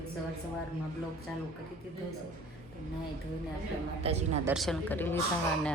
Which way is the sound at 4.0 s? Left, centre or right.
Centre.